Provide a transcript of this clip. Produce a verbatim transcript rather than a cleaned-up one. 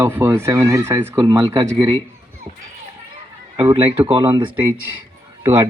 Of uh, Seven Hills High School, Malkajgiri. I would like to call on the stage to.